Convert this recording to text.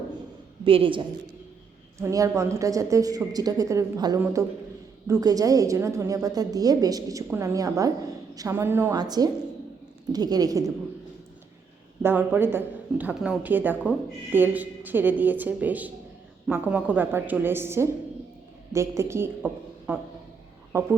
বেড়ে যায়। ধনিয়ার গন্ধটা যাতে সবজিটার ভেতরে ভালো মতো ঢুকে যায়, এই জন্য ধনিয়া পাতা দিয়ে বেশ কিছুক্ষণ আমি আবার সামান্য আঁচে ঢেকে রেখে দেবো। দেওয়ার পরে ঢাকনা উঠিয়ে দেখো তেল ছেড়ে দিয়েছে, বেশ মাখো মাখো ব্যাপার চলে এসছে। দেখতে কি অপূর্ব।